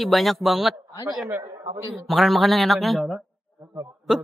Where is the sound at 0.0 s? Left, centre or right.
Centre.